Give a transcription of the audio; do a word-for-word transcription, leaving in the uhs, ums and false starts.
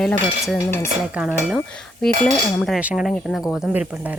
ഇല പറിച്ചതെന്ന് മനസ്സിലായി കാണുമല്ലോ. വീട്ടിൽ നമ്മുടെ റേഷൻ കടയിൽ കിട്ടുന്ന ഗോതമ്പ് ഇരിപ്പുണ്ടായിരുന്നു.